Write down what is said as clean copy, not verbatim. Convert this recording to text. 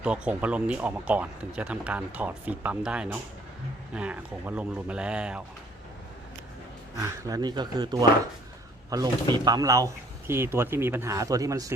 ตัวโข่งพัดลมนี้ออกมาก่อน ถึงจะทำการถอดฟรีปั๊มได้เนาะ โข่งพัดลมหลุดมาแล้ว อ่ะแล้วนี่ก็คือตัว พัดลมฟรีปั๊มเราที่ตัวที่มีปัญหาตัวที่มันเสื่อม